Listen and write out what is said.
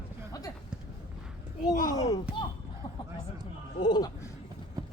오! 오!